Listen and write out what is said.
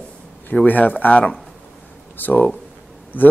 Here we have Adam. So